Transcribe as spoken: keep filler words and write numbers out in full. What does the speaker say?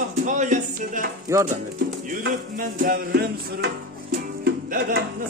Soyasida Yordam ber. Yuribman davrim surib, dadamni.